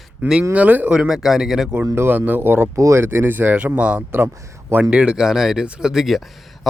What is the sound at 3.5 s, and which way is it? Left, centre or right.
Speech, right.